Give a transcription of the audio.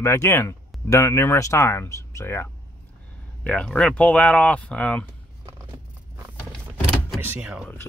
Back in. Done it numerous times. So yeah, we're gonna pull that off. Let me see how it hooks.